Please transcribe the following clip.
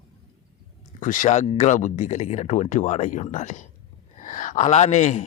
కుశాగ్ర బుద్ధి కలిగినటువంటి వాడై ఉండాలి. అలానే.